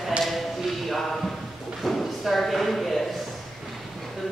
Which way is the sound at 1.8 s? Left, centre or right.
Centre.